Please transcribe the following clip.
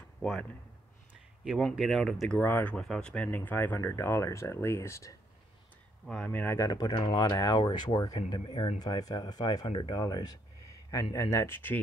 What? You won't get out of the garage without spending $500 at least. Well, I mean, I got to put in a lot of hours working to earn $500, and that's cheap.